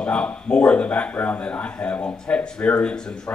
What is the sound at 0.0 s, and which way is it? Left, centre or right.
A man's voice, left.